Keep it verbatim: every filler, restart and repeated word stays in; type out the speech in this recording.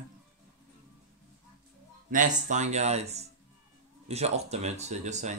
Nästan, guys. Vi kör åtta minuters video så.